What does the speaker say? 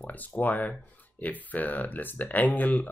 Y square. If let's say the angle